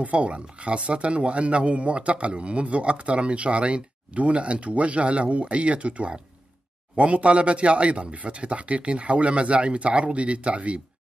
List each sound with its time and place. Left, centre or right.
0.0 s speech: right